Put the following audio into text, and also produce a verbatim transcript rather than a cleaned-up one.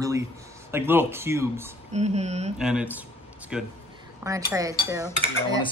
Really, like little cubes. Mm-hmm. And it's it's good. I wanna try it too. Yeah, I wanna.